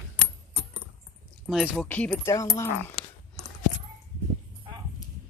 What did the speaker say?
Might as well keep it down low.